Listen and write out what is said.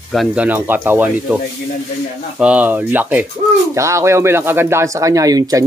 Ganda ng katawan nito. Ginanda niya na. Ah, laki. Tsaka Kuya Omel, ang kagandahan sa kanya, yung tiyan.